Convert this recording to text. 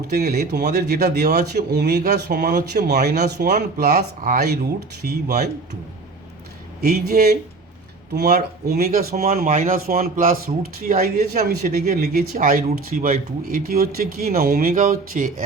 করতে গেলে তোমাদের যেটা দেওয়া আছে, ওমেগা সমান হচ্ছে -1 plus I root 3 by 2। এই যে তোমার ওমেগা সমান -1 plus root 3 I দিয়েছে, আমি সেটাকে লিখেছি I root 3 by 2। এটি হচ্ছে কি না ওমেগা হচ্ছে।